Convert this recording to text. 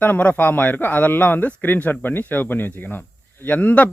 முறை ஃபார்ம் ஆயிருக்கோ அதெல்லாம் வந்து ஸ்க்ரீன்ஷாட் பண்ணி சேவ் பண்ணி வச்சுக்கணும். எந்த